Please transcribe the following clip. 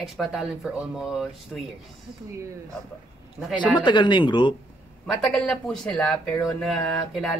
Ex-Battalion for almost 2 years. 2 years. Opo. So matagal na yung group. Matagal na po sila, pero nakilala